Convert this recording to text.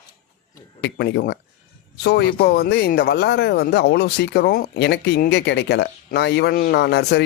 Click பண்ணிக்கோங்க. So இப்போ வந்து இந்த வல்லாரை வந்து அவ்வளோ சீக்கிரம் எனக்கு இங்கே கிடைக்கல. நான் ஈவன் நர்சரி.